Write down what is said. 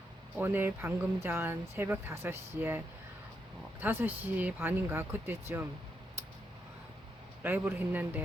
오늘 방금 전 새벽 5시에 5시 반인가 그때쯤 라이브를 했는데.